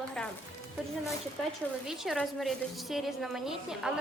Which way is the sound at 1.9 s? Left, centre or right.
Centre.